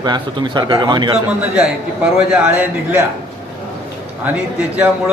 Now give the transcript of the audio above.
असं तुम्ही सरकारकडे मागणी करता? आमचं म्हणणं जे आहे की परवा ज्या आळ्या निघल्या आणि त्याच्यामुळं.